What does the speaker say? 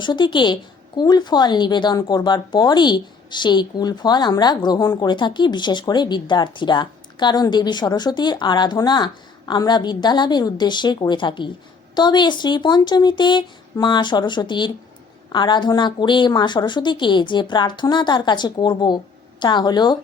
সরস্বতীকে কুল ফল নিবেদন করবার পরই সেই কুল ফল আমরা গ্রহণ করে থাকি, বিশেষ করে বিদ্যার্থীরা। কারণ দেবী সরস্বতীর আরাধনা আমরা বিদ্যালাভের উদ্দেশ্যে করে থাকি। তবে শ্রীপঞ্চমীতে মা সরস্বতীর আরাধনা করে মা সরস্বতীকে যে প্রার্থনা তার কাছে করব তা হলো।